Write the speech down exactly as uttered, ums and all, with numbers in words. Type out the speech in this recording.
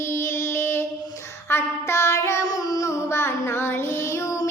അത്താഴമുണ്ണുവാൻ നാളിയുമില്ലേ.